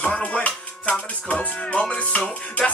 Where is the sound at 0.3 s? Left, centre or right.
Left.